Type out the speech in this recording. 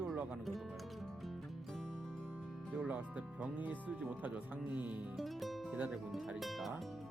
올라가는 거 어떤가요? 뛰어 올라갔을 때 병이 쓰지 못하죠. 상이 기다리고 있는 자리니까.